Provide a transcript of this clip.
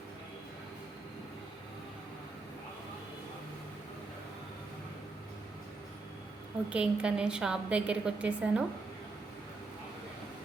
Okay, ఇంకా నేను shop దగ్గరికి వచ్చేసాను.